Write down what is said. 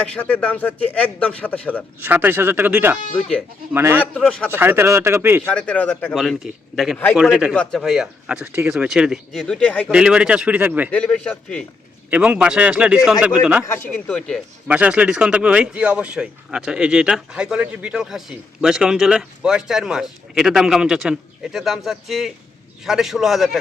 একসাথে দাম চাচ্ছি একদম 27,000। 27,000 টাকা দুইটা? দুইটে। মানে মাত্র 13,500 টাকা পিস। 13,500 টাকা। বলেন কি, দেখেন কোয়ালিটি হাই কোয়ালিটির দেখেন। বাচ্চা ভাইয়া। আচ্ছা ঠিক আছে ভাই, ছেড়ে দিই। জি, দুইটাই high. Delivery charge free থাকবে? Delivery charge free. এবং বাসায় আসলে ডিসকাউন্ট থাকবে তো না? খাসি কিন্তু ওইটা। বাসায় আসলে ডিসকাউন্ট থাকবে ভাই? জি অবশ্যই। আচ্ছা, এই যে এটা? হাই কোয়ালিটির বিটল খাসি। বয়স কেমন চলে? বয়স 4 মাস। এটার দাম কেমন চাচ্ছেন? এটার দাম চাচ্ছি 16,500 টাকা।